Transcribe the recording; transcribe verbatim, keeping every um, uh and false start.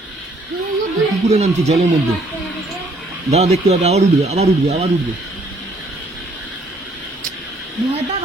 পুকুরে নামছে জলের মধ্যে। দাঁড়া, দেখতে পাবে, আবার উঠবে, আবার উঠবে, আবার উঠবে। ভয়।